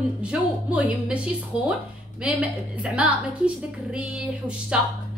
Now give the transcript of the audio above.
الجو مهم ماشي سخون، mais زعما ما كاينش داك الريح والشتا.